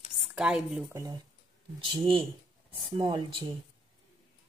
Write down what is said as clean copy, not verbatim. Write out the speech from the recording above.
Sky blue color. J, small j.